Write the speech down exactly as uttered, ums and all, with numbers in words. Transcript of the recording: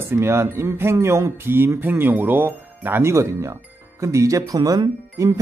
쓰면 임팩용, 비임팩용으로 나뉘거든요. 근데 이 제품은 임팩